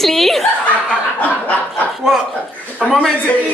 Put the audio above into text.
What? Am I meant to eat?